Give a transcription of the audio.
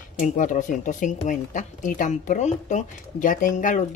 En 450, y tan pronto ya tenga los